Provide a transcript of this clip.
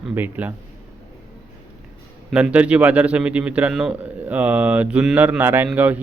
भेटला. नंतरची बाजार समिती मित्रांनो, जुन्नर नारायणगाव. ही.